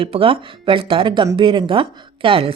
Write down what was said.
గా వెళ్తారు గంభీరంగా క్యారల్స్.